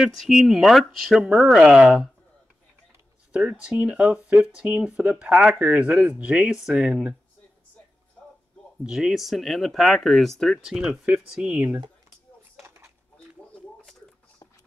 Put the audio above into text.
15, Mark Chmura. 13 of 15 for the Packers. That is Jason. Jason and the Packers, 13 of 15.